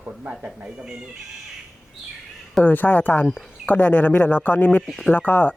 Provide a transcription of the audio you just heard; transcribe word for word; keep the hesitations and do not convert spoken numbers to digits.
ขนมาจากไหนก็ไม่รู้ เออใช่อาจารย์ก็แดนเนรมิตแล้วก็นิมิตแล้วก็